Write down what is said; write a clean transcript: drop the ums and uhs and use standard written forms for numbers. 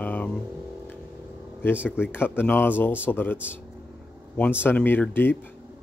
Basically cut the nozzle so that it's 1 centimeter deep.